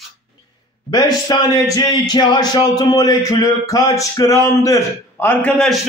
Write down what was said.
5 tane C2H6 molekülü kaç gramdır? Arkadaşlar.